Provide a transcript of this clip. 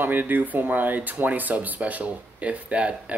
Want me to do for my 20 sub special, if that